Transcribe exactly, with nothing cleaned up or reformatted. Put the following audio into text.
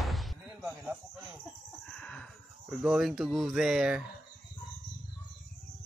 We're going to go there.